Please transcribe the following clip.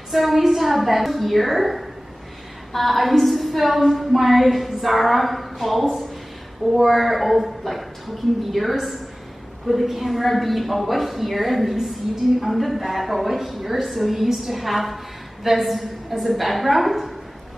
So we used to have bed here. I used to film my Zara hauls or all like talking videos with the camera being over here and me sitting on the bed over here. So you used to have this as a background.